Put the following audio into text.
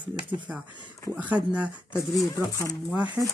في الارتفاع. وأخذنا تدريب رقم 1.